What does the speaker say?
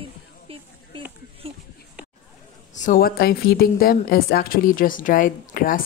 So what I'm feeding them is actually just dried grass.